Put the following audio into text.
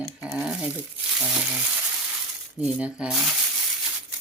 นะคะ ให้ลูกชาย นี่นะคะ